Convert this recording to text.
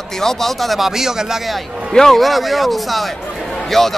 Activado, pauta de papillo, que es la que hay. Y mira, Yo, yo, yo. pues ya tú sabes. Yo te